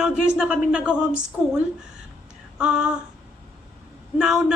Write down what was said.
12 years na kaming nag-homeschool. Now na.